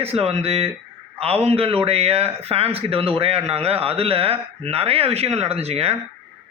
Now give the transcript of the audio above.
வந்து அவங்களுடைய ஃபேன்ஸ் கிட்ட வந்து உரையாடினாங்க. அதில் நிறைய விஷயங்கள் நடந்துச்சுங்க.